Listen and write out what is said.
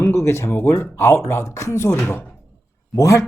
연극의 제목을 out loud, 큰 소리로. 뭐 할